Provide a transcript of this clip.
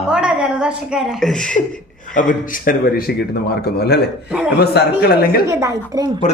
ഓടാ ജലദോഷക്കാരാ. അപ്പൊ നിഷാന് പരീക്ഷ കിട്ടുന്ന മാർക്കൊന്നും അല്ല അല്ലേ? അപ്പൊ സർക്കിൾ അല്ലെങ്കിൽ ഇതാ ഇത്രയും.